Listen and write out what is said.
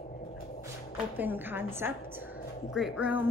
Open concept, great room.